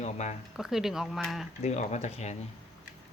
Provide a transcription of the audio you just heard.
ออกมา ก็คือดึงออกมา ดึงออกมาจากแขนนี่